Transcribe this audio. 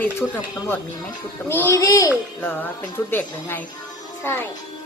มีชุดตำรวจมีไหมชุดตำรวจ มีดิ เหรอเป็นชุดเด็กหรือไง ใช่